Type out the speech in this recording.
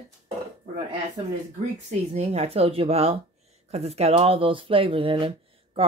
We're going to add some of this Greek seasoning I told you about because it's got all those flavors in them.